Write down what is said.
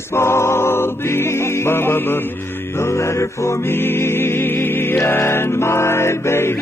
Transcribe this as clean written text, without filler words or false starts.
Baseball B, the letter for me and my baby.